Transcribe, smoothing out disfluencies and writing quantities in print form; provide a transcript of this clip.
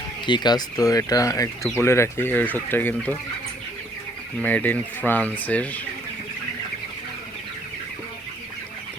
কি কাজ। তো এটা একটু বলে রাখি, এই ওষুধটা কিন্তু মেড ইন ফ্রান্সের।